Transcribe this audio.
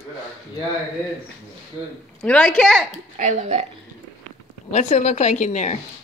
Yeah, it is. It's good. You like it? I love it. What's it look like in there?